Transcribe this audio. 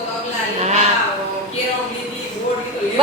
તબલા લીધા, કેરમ લીધી, બોર્ડ લીધો.